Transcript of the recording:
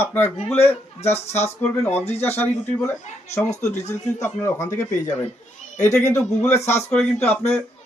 আপনারা গুগলে just search করবেন অদ্রিজা শাড়ি কুটির বলে, সমস্ত ডিটেলস কিন্তু আপনারা ওখান থেকে পেয়ে যাবেন। এটা কিন্তু গুগলে সার্চ করে কিন্তু আপনি।